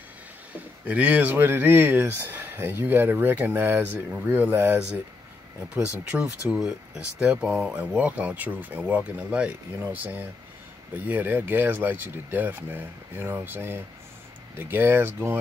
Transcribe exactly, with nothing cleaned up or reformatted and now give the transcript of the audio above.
It is what it is, and you gotta recognize it and realize it and put some truth to it and step on and walk on truth and walk in the light. You know what I'm saying? But yeah, they'll gaslight you to death, man. You know what I'm saying? The gas going.